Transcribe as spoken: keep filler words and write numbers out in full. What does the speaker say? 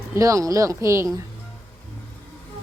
เรื่องเรื่องเพลง